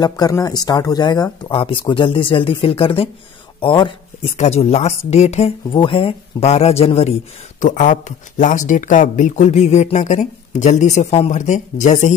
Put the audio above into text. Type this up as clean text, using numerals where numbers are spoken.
Up करना start हो जाएगा, तो आप इसको जल्दी से जल्दी फिल कर दें। और इसका जो लास्ट डेट है वो है 12 जनवरी, तो आप लास्ट डेट का बिल्कुल भी वेट ना करें, जल्दी से फॉर्म भर दें। जैसे ही।